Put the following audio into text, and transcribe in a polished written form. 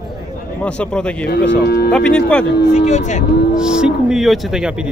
Massa pronta aqui, viu, pessoal? Tá pedindo quanto? 5.800. 5.800 aqui a pedido.